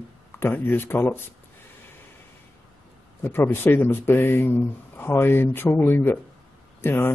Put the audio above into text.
don't use collets. They probably see them as being high-end tooling that, you know,